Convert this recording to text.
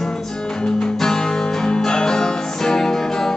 I'll sing.